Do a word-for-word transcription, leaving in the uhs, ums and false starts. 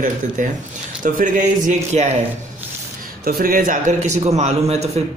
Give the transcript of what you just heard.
रख देते हैं। तो फिर गाइस ये क्या है? तो फिर गाइस अगर किसी को मालूम है तो फिर।